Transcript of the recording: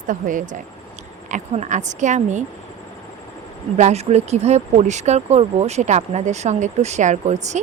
হয়ে যায়। এখন আজকে আমি ব্রাশগুলো কীভাবে পরিষ্কার করব সেটা আপনাদের সঙ্গে একটু শেয়ার করছি।